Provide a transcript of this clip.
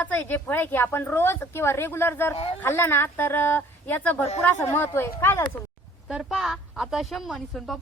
जे फळ आहे की आपण रोज किंवा रेग्युलर जर खाल्लं ना तर याचं भरपूर असं महत्व आहे. काय झालं? तर पहा, आता शंभू आणि सोनपापडी.